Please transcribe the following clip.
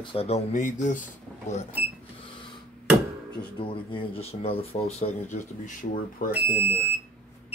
I don't need this, but just do it again, just another 4 seconds just to be sure it pressed in there.